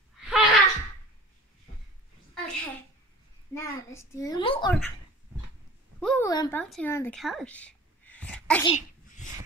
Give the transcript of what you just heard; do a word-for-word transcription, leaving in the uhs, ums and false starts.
Okay, now let's do more. Ooh, I'm bouncing on the couch. Okay.